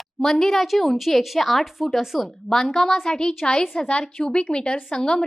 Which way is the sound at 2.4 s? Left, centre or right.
Centre.